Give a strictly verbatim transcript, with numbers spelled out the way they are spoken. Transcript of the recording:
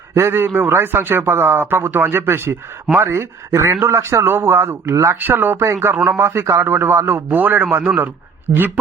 ఏది మేము రైతు సంక్షేమ ప- ప్రభుత్వం అని చెప్పేసి. మరి రెండు లక్షల లోపు కాదు, లక్ష లోపే ఇంకా రుణమాఫీ కానటువంటి వాళ్ళు బోలెడు మంది ఉన్నారు. ఇప్పుడు.